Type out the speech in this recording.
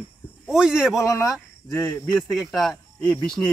ওই যে বলো না যে বিদেশ থেকে একটা এই বিষ নিয়ে।